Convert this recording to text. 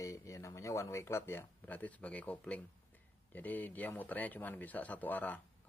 Ya namanya one way clutch ya, berarti sebagai kopling. Jadi dia muternya cuma bisa satu arah.